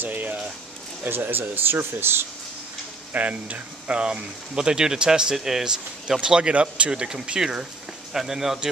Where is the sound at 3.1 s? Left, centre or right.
Right.